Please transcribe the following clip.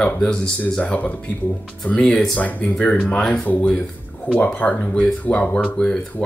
Help businesses, I help other people. For me, it's like being very mindful with who I partner with, who I work with, who